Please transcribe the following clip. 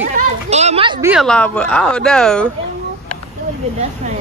Oh, it might be a llama. I don't know.